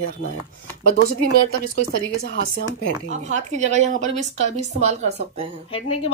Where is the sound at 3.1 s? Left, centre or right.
Right.